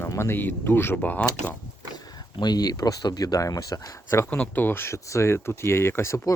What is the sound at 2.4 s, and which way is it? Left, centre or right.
Speech, left.